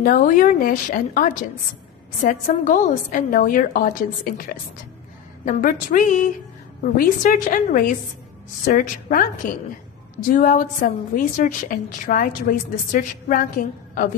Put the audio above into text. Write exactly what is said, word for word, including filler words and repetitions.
Know your niche and audience. Set some goals and know your audience interest. Number three, research and raise search ranking. Do out some research and try to raise the search ranking of